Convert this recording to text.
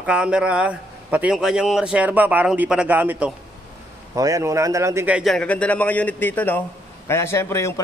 Camera, pati yung kanyang reserva, parang di pa nagamit, oh. O yan, unahan na lang din kayo dyan. Kaganda ng mga unit dito, no? Kaya syempre yung